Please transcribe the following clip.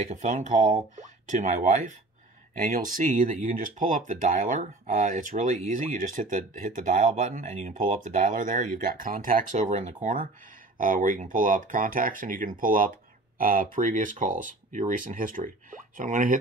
Make a phone call to my wife, and you'll see that you can just pull up the dialer. It's really easy. You just hit the dial button and you can pull up the dialer there. You've got contacts over in the corner where you can pull up contacts, and you can pull up previous calls, your recent history. So I'm going to hit